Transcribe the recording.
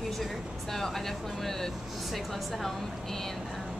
Hoosier, so I definitely wanted to stay close to home, and